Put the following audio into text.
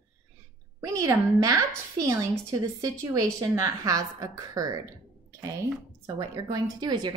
We need to match feelings to the situation that has occurred. Okay, so what you're going to do is you're